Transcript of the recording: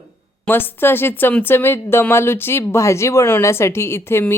मस्त अशी चमचमीत दमालूची भाजी बनवण्यासाठी इथे मी.